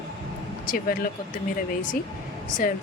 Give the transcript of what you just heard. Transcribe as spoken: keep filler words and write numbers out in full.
చివర్లో కొత్తిమీర వేసి సర్వ్.